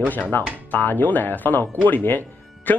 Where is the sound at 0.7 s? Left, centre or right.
Left.